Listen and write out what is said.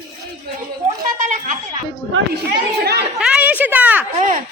হ্যাঁ ঈশিতা।